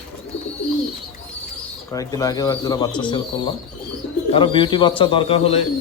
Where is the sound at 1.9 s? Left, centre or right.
Centre.